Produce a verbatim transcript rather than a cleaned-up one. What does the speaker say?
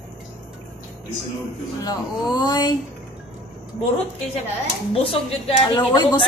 Ala, oy. Burot kay siya. Busog jud ka. Ala, oy, busog.